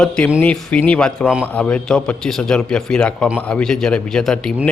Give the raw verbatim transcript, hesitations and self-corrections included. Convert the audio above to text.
તેમની ફીની વાત કરવામાં આવે તો પચીસ હજાર રૂપિયા ફી રાખવામાં આવી છે, જ્યારે વિજેતા ટીમને.